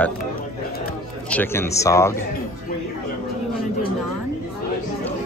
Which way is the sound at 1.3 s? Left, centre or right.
Centre.